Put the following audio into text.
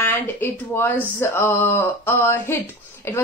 And it was a hit. It was